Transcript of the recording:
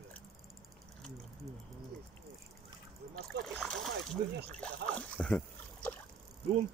Мосток сломается, конечно, ага. Да он.